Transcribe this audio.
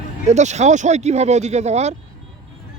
এদের সাহস হয় কিভাবে ওদিকে যাওয়ার?